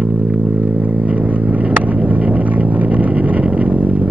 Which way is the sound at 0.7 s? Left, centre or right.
Right.